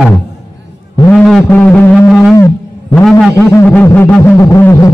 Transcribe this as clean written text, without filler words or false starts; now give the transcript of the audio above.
Nangani 1 kolaibani Lamlai, nangani 1 angko kolaibani 10 angko.